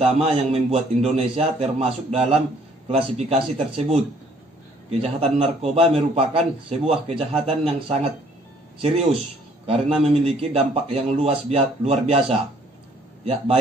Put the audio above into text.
Utama yang membuat Indonesia termasuk dalam klasifikasi tersebut. Kejahatan narkoba merupakan sebuah kejahatan yang sangat serius karena memiliki dampak yang luar biasa. Ya, baik.